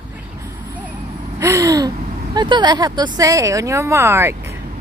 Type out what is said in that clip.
I thought I had to say on your mark.